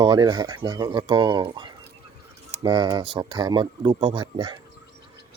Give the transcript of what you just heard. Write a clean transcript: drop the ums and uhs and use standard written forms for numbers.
นี่นะฮะนะแล้วก็ มาสอบถามมาดูประวัตินะ